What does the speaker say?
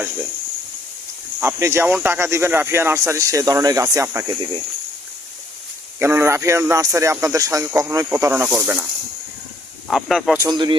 আসবে। আপনি যেমন টাকা দিবেন রাফিয়া নার্সারি সে ধরনের গাছই আপনাকে দিবে। কেননা রাফিয়া নার্সারি আপনাদের সঙ্গে কখনোই প্রতারণা করবে না। আপনার পছন্দনীয়।